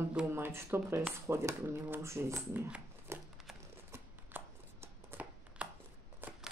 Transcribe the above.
Думает, что происходит у него в жизни.